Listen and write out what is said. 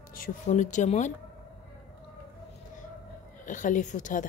شوفون الجمال. خليه يفوت هذا.